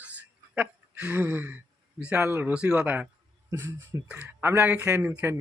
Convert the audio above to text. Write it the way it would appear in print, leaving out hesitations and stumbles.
বিশাল রসিকতা। আপনি আগে খেয়ে নিন, খেয়ে নিন।